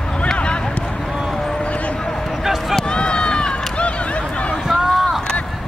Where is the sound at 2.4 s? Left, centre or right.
Centre.